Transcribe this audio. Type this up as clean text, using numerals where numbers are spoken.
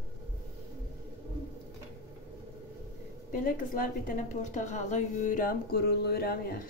Belə qızlar, bir dənə portağalı yuyuram, quruluyuram yaxşı.